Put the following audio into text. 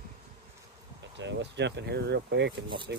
But let's jump in here real quick and we'll see.